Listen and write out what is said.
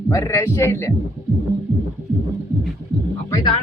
ഒരു രക്ഷയില്ല. അപ്പൊ ഇതാണ്.